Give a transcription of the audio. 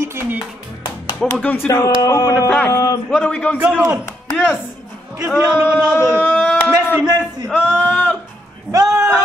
Niek. What we're going to do? Open the pack. What are we going to do? Come on. Yes. Cristiano Ronaldo. Messi, Messi. Oh.